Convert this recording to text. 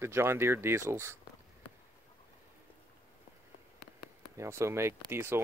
The John Deere diesels. They also make diesel